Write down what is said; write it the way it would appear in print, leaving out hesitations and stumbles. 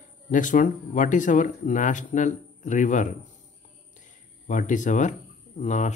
Next one, what is our national river? What is our national